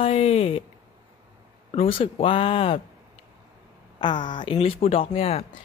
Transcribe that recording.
อย รู้สึกว่าEnglish Bulldog เนี่ย